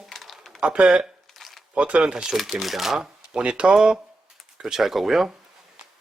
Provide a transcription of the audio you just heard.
앞에 버튼은 다시 조립됩니다. 모니터 교체할 거고요.